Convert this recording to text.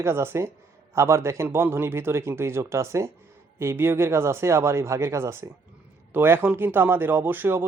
কাজ আছে, আবার দেখেন বন্ধনীর ভিতরে কিন্তু এই যোগটা আছে, এই বিয়োগের কাজ আছে, আবার এই ভাগের কাজ আছে। তো এখন কিন্তু আমাদের অবশ্যই।